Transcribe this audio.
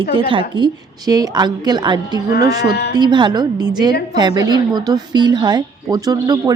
থাকি, সেই আঙ্কেল আন্টিগুলো সত্যিই ভালো, নিজের ফ্যামিলির মতো ফিল হয়। প্রচণ্ড।